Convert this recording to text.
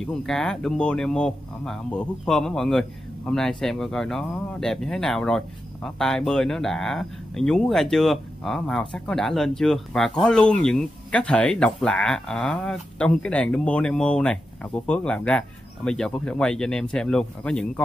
Những con cá Dumbo Nemo mà hôm bữa Phước phơm á mọi người. Hôm nay xem coi coi nó đẹp như thế nào rồi. Đó, tay bơi nó đã nhú ra chưa, đó, màu sắc nó đã lên chưa, và có luôn những cá thể độc lạ ở trong cái đàn Dumbo Nemo này của Phước làm ra. Bây giờ Phước sẽ quay cho anh em xem luôn. Có những con.